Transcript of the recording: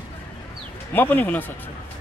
म पनि हुन सक्छु।